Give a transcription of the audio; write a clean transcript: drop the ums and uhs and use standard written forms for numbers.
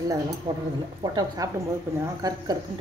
அதெல்லாம் போடுறதில்ல. போட்டால் சாப்பிடும்போது கொஞ்சம் கருக்கு கருக்குன்னு.